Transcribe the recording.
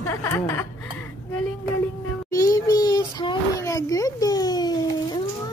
Galing-galing na. Baby is having a good day. Oh.